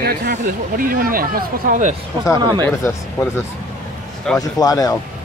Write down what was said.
Got time for this. What are you doing in there? What's all this? What's happening? Going on there? What is this? What is this? Why'd you fly down?